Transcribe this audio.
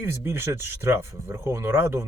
Збільшать штраф. В Верховну Раду.